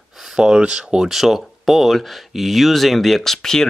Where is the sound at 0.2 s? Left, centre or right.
Centre.